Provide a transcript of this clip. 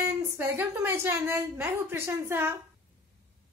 Friends, welcome to my channel. मैं हूं प्रशंसा।